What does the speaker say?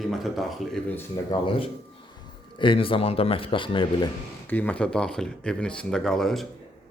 Qiymətə daxil evin içində qalır. Eyni zamanda mətbəx mebeli qiymətə daxil evin içində qalır.